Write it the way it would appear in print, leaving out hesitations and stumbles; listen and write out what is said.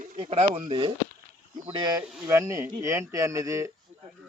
ఇక్కడ ఉంది. ఇప్పుడు ఇవన్నీ ఏంటి అనేది.